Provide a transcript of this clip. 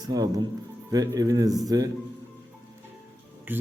Alın ve evinizde.